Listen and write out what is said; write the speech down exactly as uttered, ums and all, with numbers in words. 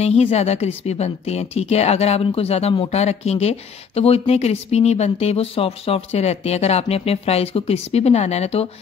ही ज़्यादा क्रिस्पी बनते हैं, ठीक है। अगर आप उनको ज़्यादा मोटा रखेंगे तो वो इतने क्रिस्पी नहीं बनते, वो सॉफ्ट सॉफ्ट से रहते हैं। अगर आपने अपने फ्राइज़ को क्रिस्पी बनाना है ना तो।